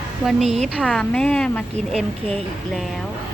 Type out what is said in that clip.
วันนี้พาแม่มากิน MK อีกแล้ว